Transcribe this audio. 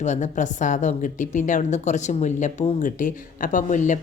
വന്ന് പ്രസാദവും കിട്ടി. പിന്നെ അവിടുന്ന് കുറച്ച് മുല്ലപ്പൂവും കിട്ടി. അപ്പം.